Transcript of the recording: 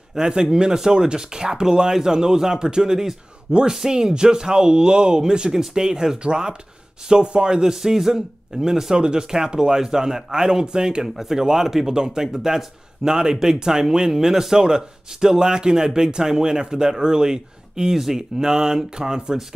And I think Minnesota just capitalized on those opportunities. We're seeing just how low Michigan State has dropped so far this season, and Minnesota just capitalized on that. I don't think, and I think a lot of people don't think, that that's not a big-time win. Minnesota still lacking that big-time win after that early, easy non-conference.